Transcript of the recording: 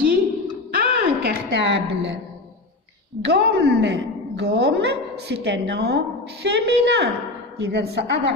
Dit un cartable. Gomme, gomme, c'est un nom féminin. إذا سأضع.